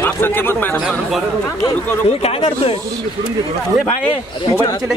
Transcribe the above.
काय करतोय? ए भाई.